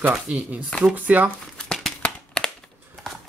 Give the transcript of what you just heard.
I instrukcja.